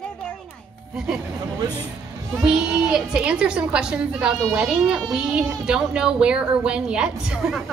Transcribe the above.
They're very nice. To answer some questions about the wedding, we don't know where or when yet.